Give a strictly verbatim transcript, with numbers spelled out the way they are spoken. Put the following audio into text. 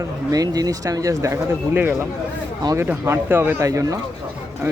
Main জিনিসটা আমি just দেখাতে ভুলে গেলাম, আমাকে একটু হাঁটতে হবে তাই জন্য। আমি।